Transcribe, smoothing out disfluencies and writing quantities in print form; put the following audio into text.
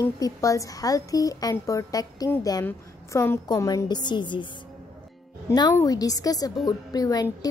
People's healthy and protecting them from common diseases. Now we discuss about preventive.